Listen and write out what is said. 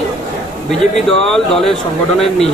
BJP দলের সংগঠনের নিয়ে।